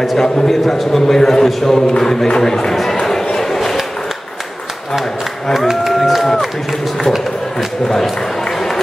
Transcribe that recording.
Scott, we'll be in touch a little later after the show and we can make arrangements. All right. Bye, man. Thanks so much. Appreciate the support. Thanks. Bye-bye.